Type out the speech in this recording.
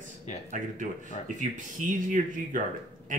Yeah. I get to do it. Right. If you PG or G guard